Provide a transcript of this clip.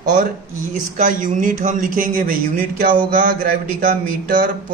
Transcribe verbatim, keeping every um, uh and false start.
और इसका यूनिट हम लिखेंगे भाई, यूनिट क्या होगा ग्रेविटी का? मीटर।